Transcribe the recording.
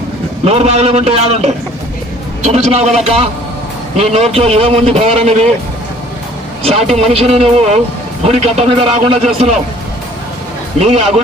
నోరు బాగలేకుంటే యాదుంటాయి. చూపించినావు కదక్క, నీ నోట్లో ఏముంది పవర్ అనేది. సాటి మనిషిని నువ్వు గుడి కట్ట మీద రాకుండా చేస్తున్నావు. నీ.